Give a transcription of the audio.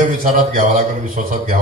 विचारात घ्यावा लागेल, विश्वासात घ्यावा.